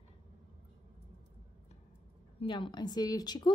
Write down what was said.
Andiamo a inserirci così.